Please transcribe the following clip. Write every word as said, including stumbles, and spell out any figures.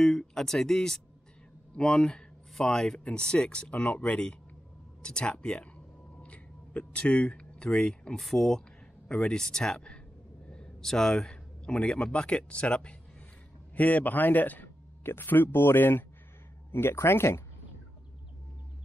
I'd say these one, five and six are not ready to tap yet, but two, three and four are ready to tap. So I'm gonna get my bucket set up here behind it, get the flute board in and get cranking.